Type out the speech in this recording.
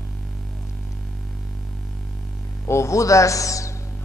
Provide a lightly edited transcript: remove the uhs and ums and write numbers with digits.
Ο Βούδας.